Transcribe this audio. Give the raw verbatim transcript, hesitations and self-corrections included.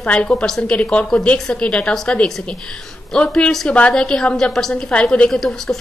File को, person के record को देख सकें, डाटा उसका देख सकें। और फिर उसके बाद है कि हम जब पर्सन की फाइल को देखें तो उसको।